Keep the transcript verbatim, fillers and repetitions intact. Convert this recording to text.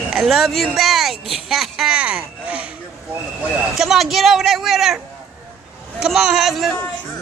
I love you back. Come on, get over there with her. Come on, husband.